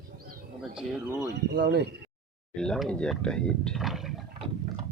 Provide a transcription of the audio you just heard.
যে রুই। এই যে একটা হিট।